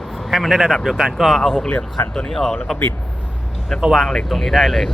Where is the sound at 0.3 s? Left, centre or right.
Centre.